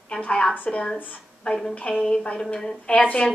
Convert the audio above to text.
Antioxidants, vitamin K, vitamin